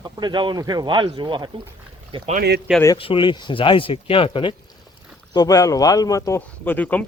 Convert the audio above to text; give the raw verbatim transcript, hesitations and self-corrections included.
આપણે જવાનું છે વાલ જોવા હતું કે પાણી અત્યારે એકચ્યુઅલી જાય છે ક્યાં કણે. તો ભાઈ હાલો, વાલમાં તો બધું કમ્પ્લીટ.